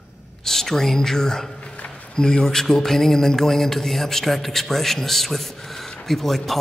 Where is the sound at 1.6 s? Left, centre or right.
Left.